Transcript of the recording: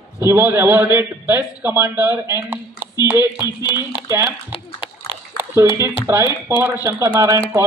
He was awarded Best Commander NCATC Camp. So it is pride for Shankar Narayan College.